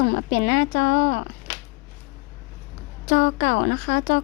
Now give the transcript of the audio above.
ส่งมาเปลี่ยนหน้าจอ จอเก่านะคะ จอ